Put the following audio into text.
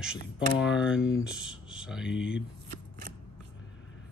Ashley Barnes, Saeed.